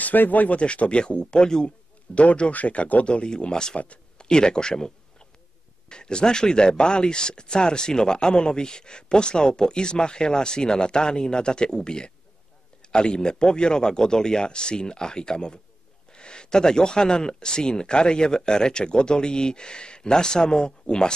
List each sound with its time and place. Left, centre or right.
0.0 s speech: left
0.5 s speech: left
2.1 s speech: left
2.5 s speech: left
3.1 s speech: left
3.7 s speech: left
4.2 s a man's voice: left